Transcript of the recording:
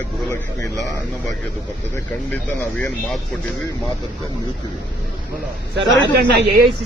ಗೃಹಲಕ್ಷ್ಮಿ ಇಲ್ಲ, ಅನ್ನಭಾಗ್ಯದ್ದು ಬರ್ತದೆ. ಖಂಡಿತ ನಾವೇನ್ ಮಾತು ಕೊಟ್ಟಿದ್ವಿ, ಮಾತಂತೆ ನಿಲ್ತೀವಿ. Sir, Rajanna AICC.